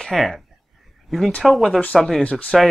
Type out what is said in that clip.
Can. You can tell whether something is exciting.